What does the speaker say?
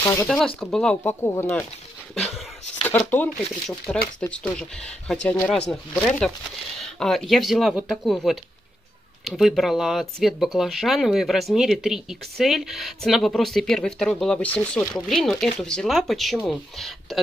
Водолазка была упакована с картонкой, причем вторая, кстати, тоже, хотя они разных брендов. Я взяла вот такую вот, выбрала цвет баклажановый в размере 3XL. Цена вопроса и первой, и второй была 800 рублей, но эту взяла. Почему?